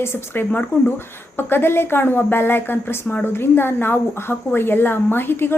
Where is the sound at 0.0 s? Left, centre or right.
Left.